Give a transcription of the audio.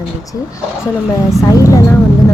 இருந்துச்சு. ஸோ நம்ம சைட்லலாம் வந்து.